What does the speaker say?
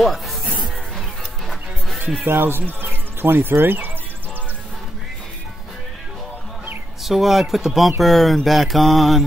4th, 2023. So I put the bumper and back on.